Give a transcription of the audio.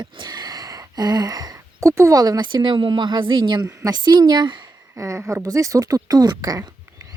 Купували в насінневому магазині насіння гарбузи сорту Турка.